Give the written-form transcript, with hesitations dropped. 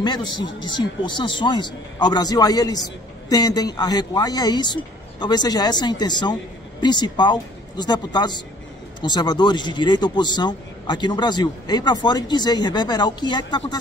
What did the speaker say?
Medo de se impor sanções ao Brasil, aí eles tendem a recuar, e é isso, talvez seja essa a intenção principal dos deputados conservadores de direita, oposição aqui no Brasil. É ir para fora e dizer e reverberar o que é que está acontecendo.